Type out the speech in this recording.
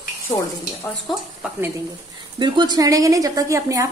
छोड़ देंगे और इसको पकने देंगे। बिल्कुल छेड़ेंगे नहीं जब तक ये अपने आप।